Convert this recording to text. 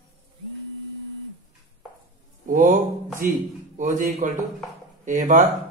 OG equal to A bar.